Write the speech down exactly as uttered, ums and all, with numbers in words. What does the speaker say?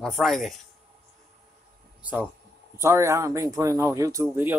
On Friday. So, sorry I haven't been putting no YouTube videos.